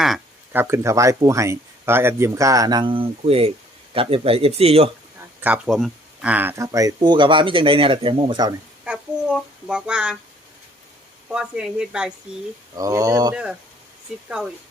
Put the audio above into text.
ครับขึ้นถวายปู่ให้พระแอดยิมค่านั่งคุยกับ FC อยู่ ครับผม ครับไปปู่กับว่ามีจังใดเนี่ยละแตงโมมื้อเช้านี่ กับปู่บอกว่า พอเสียเฮ็ดบายสี อ๋อ อย่าลืมเด้อ19